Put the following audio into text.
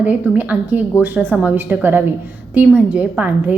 तुम्ही आणखी एक गोष्ट समाविष्ट करावी, ती म्हणजे पांढरे.